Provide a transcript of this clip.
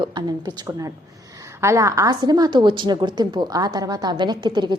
అని అనిపించుకున్నాడు. అలా ఆ సినిమాతో వచ్చిన గుర్తింపు ఆ తర్వాత వెనక్కి తిరిగి